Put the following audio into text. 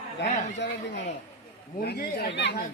হ্যাঁ, মুরগি।